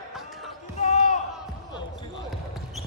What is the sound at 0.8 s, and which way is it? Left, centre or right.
Basketball bounce, left.